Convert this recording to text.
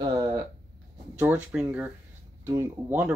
George Springer doing wonderful.